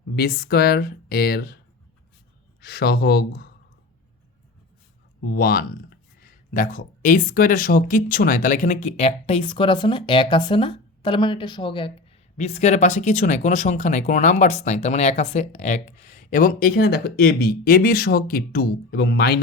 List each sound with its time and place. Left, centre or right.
0.2 s speech: left
2.6 s speech: left
5.2 s speech: left